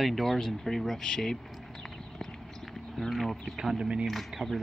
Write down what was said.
Door's in pretty rough shape. I don't know if the condominium would cover